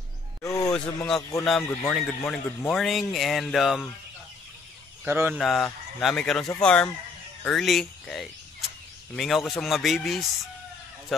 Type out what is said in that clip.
Yo, sa mga kunam, good morning, good morning, good morning. And karon na nami karon sa farm early kay mingaw ko sa mga babies.